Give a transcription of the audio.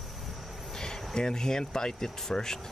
And hand tight it first.